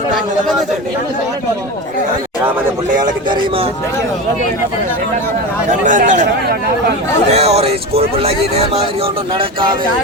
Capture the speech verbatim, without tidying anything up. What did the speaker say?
கிராமத்து பிள்ளைகளுக்கு தெரியுமா? இதே ஒரு ஸ்கூல் பிள்ளைக்கு இதே மாதிரி ஒன்றும் நடக்காது.